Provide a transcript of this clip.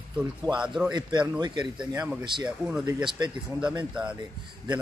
Il quadro e per noi che riteniamo che sia uno degli aspetti fondamentali della